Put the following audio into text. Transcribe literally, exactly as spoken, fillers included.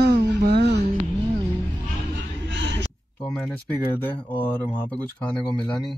तो हम N S P गए थे और वहाँ पे कुछ खाने को मिला नहीं।